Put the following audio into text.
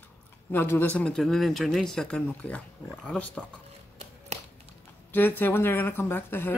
No, Julia se metió en el internet y decía que no, que ya, we're out of stock. Did it say when they're gonna come back, the hair?